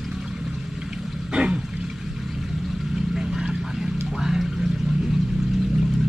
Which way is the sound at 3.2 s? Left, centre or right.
Centre.